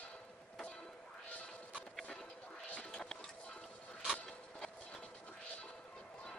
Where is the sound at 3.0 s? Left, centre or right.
Centre.